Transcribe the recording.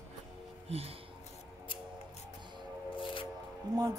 I ma.